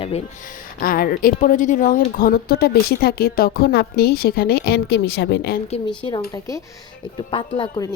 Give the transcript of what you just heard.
আর এরপরে যদি রঙের ঘনত্বটা বেশি থাকে তখন আপনি সেখানে এনকে মিশাবেন। এনকে মিশিয়ে রঙটাকে একটু পাতলা করে।